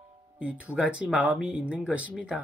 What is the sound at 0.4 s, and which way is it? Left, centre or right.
Speech, centre.